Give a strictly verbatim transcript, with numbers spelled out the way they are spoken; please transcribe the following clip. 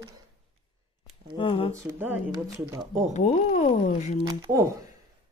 А вот, Ага. вот сюда и вот сюда. О! Боже мой. О!